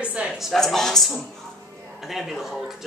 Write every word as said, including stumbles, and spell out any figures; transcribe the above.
That's awesome. I think I'd be the Hulk.